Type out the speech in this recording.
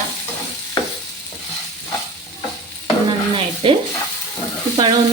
നന്നായിട്ട് ഈ പഴം.